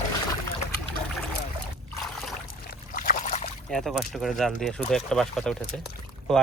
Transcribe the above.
এত কষ্ট করে জাল দিয়ে শুধু একটা বাঁশপাতা উঠেছে। তো।